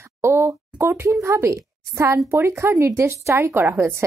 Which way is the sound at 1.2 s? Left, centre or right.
Right.